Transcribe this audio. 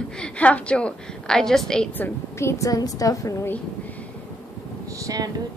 After I just ate some pizza and stuff, and we Sandwich.